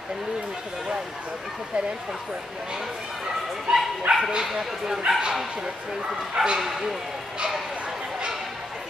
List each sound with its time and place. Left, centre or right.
3.7 s speech: centre
4.1 s speech: right
4.5 s speech: centre
6.3 s speech: right
6.6 s speech: centre